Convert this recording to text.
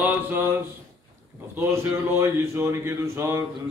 Πάσας, αυτός ευλόγησον και τους άχρηστους.